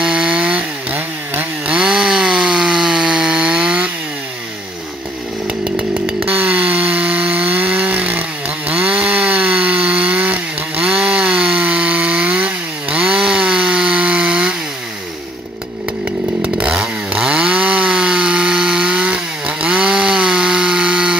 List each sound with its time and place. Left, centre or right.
0.0 s chainsaw: centre
1.8 s chainsaw: centre
6.2 s chainsaw: centre
16.5 s chainsaw: centre